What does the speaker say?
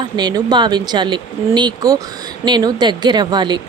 నేను భావించాలి, నీకు నేను దగ్గరవ్వాలి.